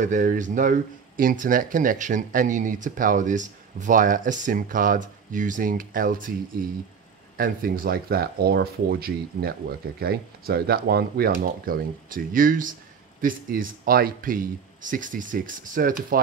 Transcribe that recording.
There is no internet connection and you need to power this via a SIM card using LTE and things like that, or a 4G network, okay? So that one we are not going to use. This is IP66 certified.